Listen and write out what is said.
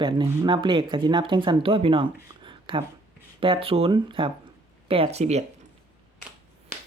81 นับเลขก็สินับจังซั่นตัวพี่น้อง ครับ 80 ครับ 81